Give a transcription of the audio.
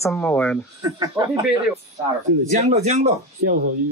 सम्म भयो। कति बेर्यो? ज्याङ्लो ज्याङ्लो।